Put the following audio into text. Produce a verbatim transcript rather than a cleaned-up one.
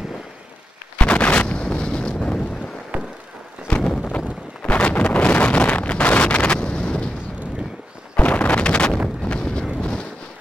(no speech)